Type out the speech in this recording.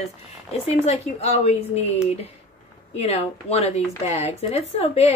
It seems like you always need, you know, one of these bags. And it's so big.